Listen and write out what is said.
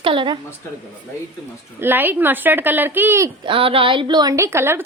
కలరా? Mustard colour, light mustard. Light mustard colour కి royal blue అండి. Colour.